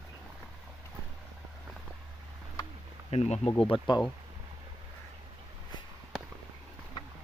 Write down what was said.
Yan, magubat pa oh.